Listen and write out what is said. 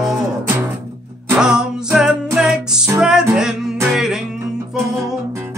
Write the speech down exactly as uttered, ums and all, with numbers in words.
Arms and legs spread in waiting form.